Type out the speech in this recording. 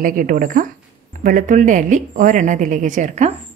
ഇതിലേക്ക് ഇട്ട് കൊടുക്കാം. വെളുത്തുള്ളിയുടെ അല്ലി ഒരെണ്ണം ഇതിലേക്ക് ചേർക്കാം.